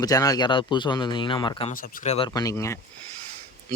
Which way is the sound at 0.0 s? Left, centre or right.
Centre.